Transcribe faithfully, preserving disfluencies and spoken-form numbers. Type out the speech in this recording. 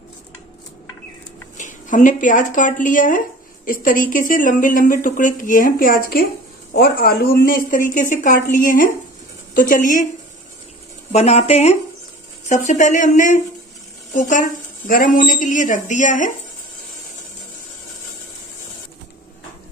हमने प्याज काट लिया है, इस तरीके से लंबे लंबे टुकड़े किए हैं प्याज के, और आलू हमने इस तरीके से काट लिए हैं। तो चलिए बनाते हैं। सबसे पहले हमने कुकर गर्म होने के लिए रख दिया है।